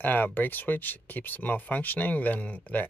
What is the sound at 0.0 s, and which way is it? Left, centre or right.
Speech, left.